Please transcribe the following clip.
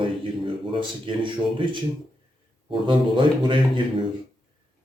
Girmiyor. Burası geniş olduğu için buradan dolayı buraya girmiyor.